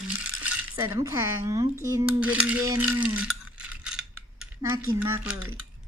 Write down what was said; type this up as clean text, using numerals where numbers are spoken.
ใส่น้ำแข็งกินเย็นๆ น่ากินมากเลย